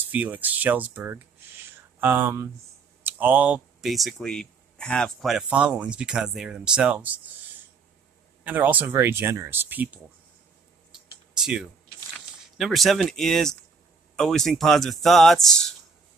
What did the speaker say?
Felix Kjellberg. All basically have quite a followings because they are themselves. And they're also very generous people, too. Number 7 is always think positive thoughts.